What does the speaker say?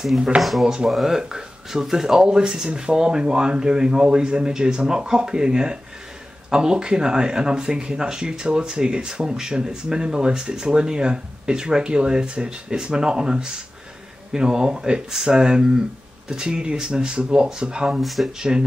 Seen Bristow's work. So all this is informing what I'm doing, all these images. I'm not copying it. I'm looking at it and I'm thinking that's utility, it's function, it's minimalist, it's linear, it's regulated, it's monotonous. You know, it's the tediousness of lots of hand stitching.